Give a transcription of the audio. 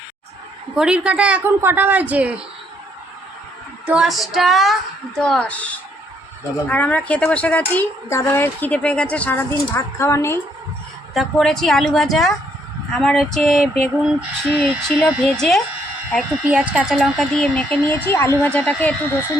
ঘড়ির কাঁটা এখন কটা বাজে? 10টা 10। আর আমরা খেতে বসে গেছি। দাদাভাইয়ের খিদে পেয়ে গেছে, সারাদিন ভাত খাওয়া নেই। তা করেছি আলু ভাজা, আমার হচ্ছে বেগুন ছিল ভেজে, আর একটু পেঁয়াজ কাঁচা লঙ্কা দিয়ে মেখে নিয়েছি। আলু ভাজাটাকে একটু রসুন।